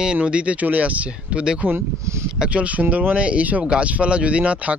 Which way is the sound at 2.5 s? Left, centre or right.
Right.